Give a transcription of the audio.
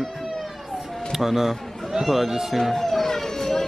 Oh no, I thought I just seen her.